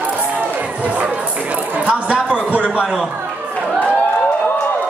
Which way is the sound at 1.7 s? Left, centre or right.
Right.